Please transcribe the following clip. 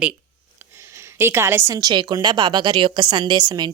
ఇక ఆలస్యం చేయకుండా బాబాగారి యొక్క సందేశం ఏంటో.